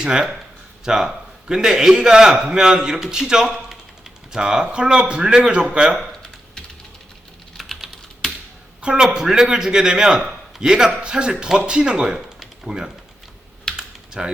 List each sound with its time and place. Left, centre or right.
0.0 s a man's voice: centre
6.2 s typing: centre
7.5 s typing: centre
8.8 s a man's voice: centre
13.7 s typing: centre